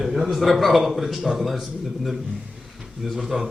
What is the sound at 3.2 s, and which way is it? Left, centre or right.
Speech, centre.